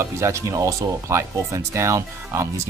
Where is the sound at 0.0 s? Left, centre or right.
Right.